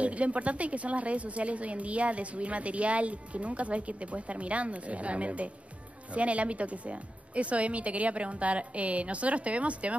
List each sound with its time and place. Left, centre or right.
0.0 s a woman's voice: right